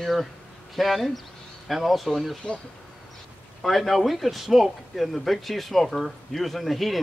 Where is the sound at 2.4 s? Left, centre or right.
Left.